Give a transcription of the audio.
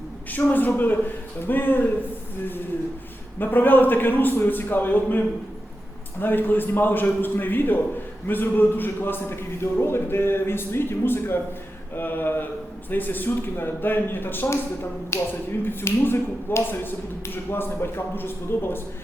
Що ми зробили? Ми направляли в таке русло його цікаве. І от ми навіть коли знімали вже випускне відео, ми зробили дуже класний такий відеоролик, де він стоїть і музика, здається, Сюткіна "Дай мені этот шанс", де там класить, і він під цю музику класає, і це буде дуже класно, батькам дуже сподобалось.